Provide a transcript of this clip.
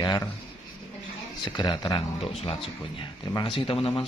Biar segera terang untuk sholat subuhnya. Terima kasih teman-teman.